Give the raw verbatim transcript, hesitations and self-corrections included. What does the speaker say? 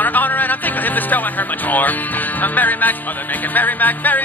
Her honor, and I think he'll bestow on her much more. A Merry Mac, mother, make a Merry Mac, Merry.